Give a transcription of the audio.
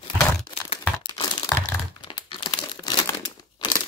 (no speech)